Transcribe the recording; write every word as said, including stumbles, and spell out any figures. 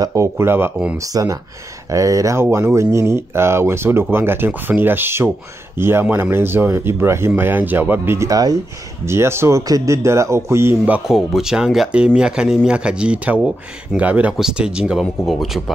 Okulaba omusana. Era wano wennyini uh, wensobodde okuba nga ate nkufunira show ya mwana mulenzi oyo Ibrahim Mayanja oba Big Eye, gye yasookedde ddala okuyimbako bukyanga emyaka n'emyaka giyitawo ng'abeera ku stage nga bamukuba obucupa.